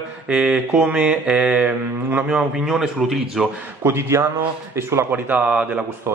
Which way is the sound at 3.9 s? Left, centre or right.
Right.